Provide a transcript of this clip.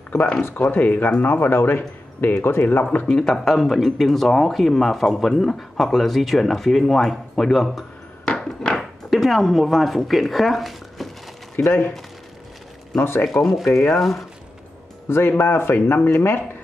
Các bạn có thể gắn nó vào đầu đây để có thể lọc được những tạp âm và những tiếng gió khi mà phỏng vấn hoặc là di chuyển ở phía bên ngoài, ngoài đường. Tiếp theo một vài phụ kiện khác thì đây nó sẽ có một cái dây 3,5 mm.